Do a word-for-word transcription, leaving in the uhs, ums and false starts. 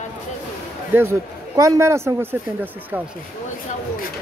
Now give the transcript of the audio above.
dezoito. Qual a numeração você tem dessas calças? dois ao oito.